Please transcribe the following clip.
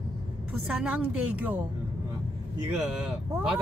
부산항대교. 이거.